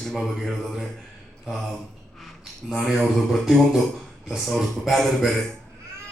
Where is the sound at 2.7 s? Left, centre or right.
Centre.